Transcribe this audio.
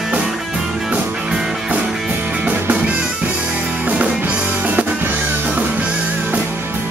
(no speech)